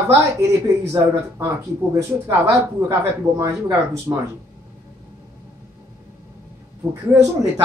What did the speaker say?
Travay ede peyizan yo nan ki pwovens yo travay pou yo ka fè pi bon manje, pou yo ka fè plis manje. Pou ki rezon Leta?